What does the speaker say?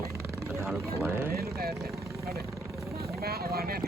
တံတားလို့ ခေါ်ပါတယ်။ ဟုတ်တယ်။ ဒီမှာ အဝါနဲ့။